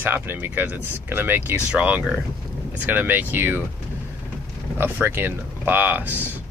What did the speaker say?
Happening because it's gonna make you stronger. It's gonna make you a freaking boss.